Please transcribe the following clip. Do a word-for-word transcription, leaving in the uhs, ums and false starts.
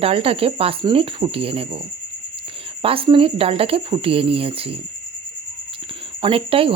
ডালটাকে পাঁচ মিনিট ফুটিয়ে নেব। পাঁচ মিনিট ডালটাকে ফুটিয়ে নিয়েছি, অনেকটাই।